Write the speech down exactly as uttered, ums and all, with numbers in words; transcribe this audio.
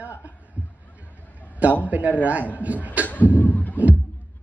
ต๋องเป็นอะไร